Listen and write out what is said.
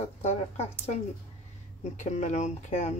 الطريقة حتى نكملهم كامل.